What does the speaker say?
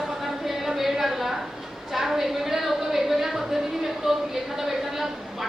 पदार्थ यायला वेळ लागला. चार वेगवेगळ्या लोक वेगवेगळ्या पद्धतीने व्यक्त होतील. एखादा वेटरला.